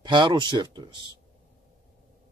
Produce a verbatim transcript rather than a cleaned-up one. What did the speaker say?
Paddle shifters.